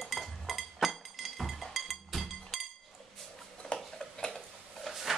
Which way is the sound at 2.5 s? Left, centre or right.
Centre.